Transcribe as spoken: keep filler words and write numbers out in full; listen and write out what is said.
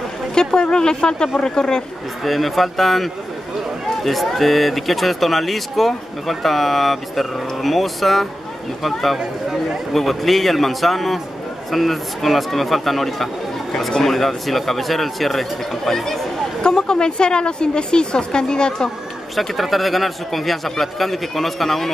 ¿Qué pueblos le falta por recorrer? Este, me faltan este, dieciocho de Tonalisco, me falta Vista Hermosa, me falta Huehuetlilla, El Manzano, son las con las que me faltan ahorita, las comunidades y la cabecera, el cierre de campaña. ¿Cómo convencer a los indecisos, candidato? Pues hay que tratar de ganar su confianza platicando y que conozcan a uno.